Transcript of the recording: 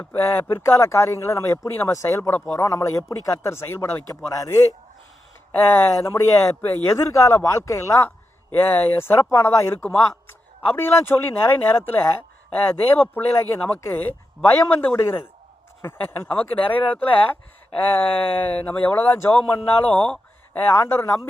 பிற்கால காரியங்களை நம்ம எப்படி நம்ம செயல்பட போகிறோம், நம்மளை எப்படி கர்த்தர் செயல்பட வைக்க போகிறாரு, நம்முடைய எதிர்கால வாழ்க்கையெல்லாம் சிறப்பானதாக இருக்குமா அப்படிலாம் சொல்லி நிறைய நேரத்தில் தேவ பிள்ளைகளாகிய நமக்கு பயம் வந்து விடுகிறது. நமக்கு நிறைய நேரத்தில் நம்ம எவ்வளோதான் ஜெபம் பண்ணாலும் ஆண்டவர் நம்பி.